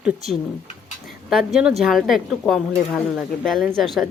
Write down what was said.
একটু চিনি, তার জন্য ঝালটা একটু কম হলে ভালো লাগে, ব্যালেন্স আসার।